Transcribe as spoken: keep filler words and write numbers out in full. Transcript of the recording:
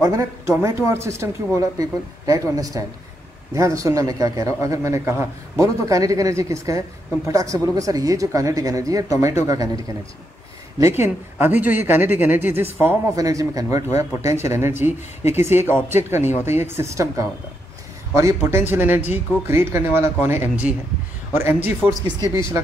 और मैंने tomato earth system क्यों बोला? People try to understand, ध्यान से सुनना मैं क्या कह रहा हूँ। अगर मैंने कहा बोलो तो काइनेटिक एनर्जी किसका है, तुम फटाक से बोलोगे सर ये जो काइनेटिक एनर्जी है टोमेटो का काइनेटिक एनर्जी। लेकिन अभी जो ये काइनेटिक एनर्जी जिस form of energy में कन्वर्ट हुआ है, पोटेंशियल एनर्जी, ये किसी एक ऑब्जेक्ट का नहीं होता, ये एक सिस्टम का होता है। और ये पोटेंशियल एनर्जी को क्रिएट करने वाला कौन है? एम जी है। और M G force किसके बीच लगता